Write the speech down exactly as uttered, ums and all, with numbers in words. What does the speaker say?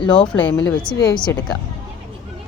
Law ഫ്ലെയിമിൽ വെച്ച് വേവിച്ചെടുക്കാം.